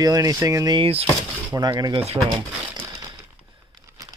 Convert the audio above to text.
Feel anything in these? We're not going to go through them.